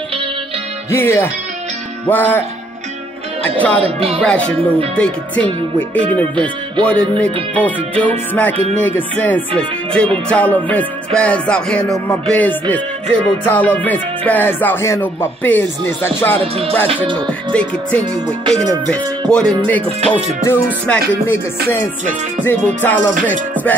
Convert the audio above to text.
Yeah, what? I try to be rational, they continue with ignorance. What a nigga supposed to do? Smack a nigga senseless. Zero tolerance, spaz out, handle my business. Zero tolerance, spaz out, handle my business. I try to be rational, they continue with ignorance. What a nigga supposed to do? Smack a nigga senseless. Zero tolerance, spaz.